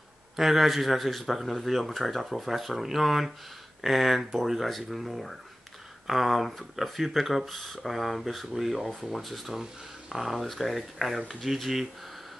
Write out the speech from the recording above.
Hey guys, Jason Xations back with another video. I'm gonna try to talk real fast so I don't yawn and bore you guys even more. A few pickups, basically all for one system. This guy Add on Kijiji.